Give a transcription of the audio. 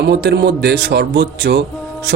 নিয়ামতের মধ্যে সর্বোচ্চ।